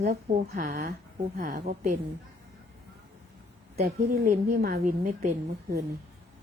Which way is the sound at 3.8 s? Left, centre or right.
Right.